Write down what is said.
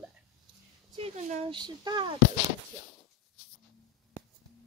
这个呢是大的辣椒。